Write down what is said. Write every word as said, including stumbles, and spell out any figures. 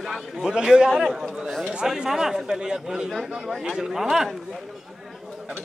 बोतल लियो यार। मामा मामा।